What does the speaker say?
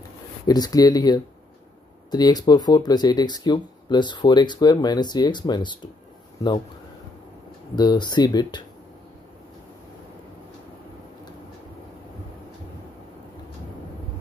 It is clearly here 3x power 4 plus 8x cube plus 4x square minus 3x minus 2. Now the C bit.